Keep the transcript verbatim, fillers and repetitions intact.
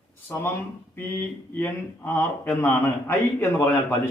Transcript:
സമം P N R എന്നാണ്. I എന്ന് പറഞ്ഞാൽ പലിശ.